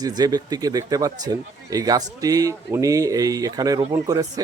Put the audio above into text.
যে ব্যক্তিকে দেখতে পাচ্ছেন, এই গাছটি উনি এই এখানে রোপণ করেছে।